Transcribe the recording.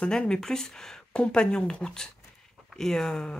Mais plus compagnon de route. Et